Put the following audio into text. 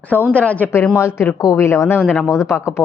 சவுந்தரராஜ பெருமாள் திருக்கோவிலை வந்து நம்ம வந்து பார்க்க போகிறோம்.